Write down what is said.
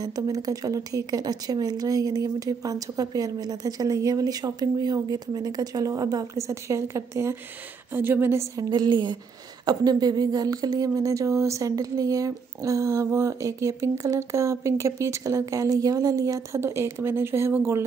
तो मैंने कहा चलो ठीक है, अच्छे मिल रहे हैं, यानी ये मुझे 500 का पेयर मिला था। चलो ये वाली शॉपिंग भी होगी। तो मैंने कहा चलो अब आपके साथ शेयर करते हैं जो मैंने सैंडल लिए है अपने बेबी गर्ल के लिए। मैंने जो सैंडल लिए है वो एक ये पिंक कलर का, पिंक या पीच कलर का है, ये वाला लिया था। तो एक मैंने जो है वो गोल्डन।